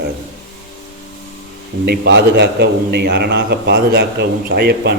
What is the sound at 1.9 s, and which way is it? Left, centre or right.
A man's voice, right.